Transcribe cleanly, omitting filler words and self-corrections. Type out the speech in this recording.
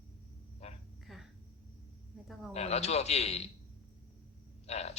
นะ ค่ะ ไม่ต้องกังวล แล้วช่วงที่